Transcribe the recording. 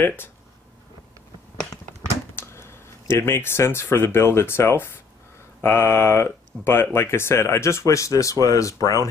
It makes sense for the build itself. But like I said, I just wish this was brown.